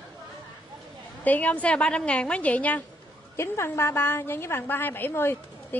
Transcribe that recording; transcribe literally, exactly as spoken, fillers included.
Tiền ông sale ba trăm ngàn mấy anh chị nha. chín phân ba ba nhân với bằng ba hai bảy mươi. Tiền.